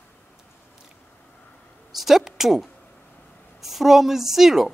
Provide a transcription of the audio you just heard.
Step 2, from 0.